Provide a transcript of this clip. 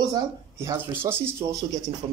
He has resources to also get information.